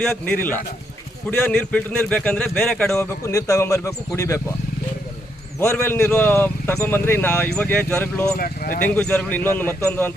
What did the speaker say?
ಕುಡಿಯೋಕೆ ನೀರಿಲ್ಲ. ಕುಡಿಯೋ ನೀರು, ಫಿಲ್ಟರ್ ನೀರು ಬೇಕಂದ್ರೆ ಬೇರೆ ಕಡೆ ಹೋಗ್ಬೇಕು, ನೀರು ತಗೊಂಬರ್ಬೇಕು, ಕುಡಿಬೇಕು. ಬೋರ್ವೆಲ್ ನೀರು ತಗೊಂಬಂದ್ರೆ ಇನ್ನು ಇವಾಗ ಜ್ವರಗಳು, ಡೆಂಗು ಜ್ವರಗಳು, ಇನ್ನೊಂದು ಮತ್ತೊಂದು ಅಂತ.